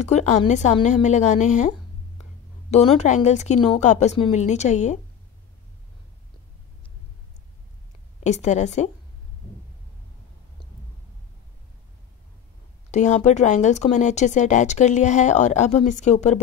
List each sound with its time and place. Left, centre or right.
0.0 s speech: left
8.2 s speech: left
12.9 s speech: left